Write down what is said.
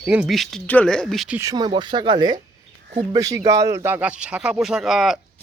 কিন্তু বৃষ্টির জলে, বৃষ্টির সময় বর্ষাকালে খুব বেশি গাছ শাখা পোশাখা।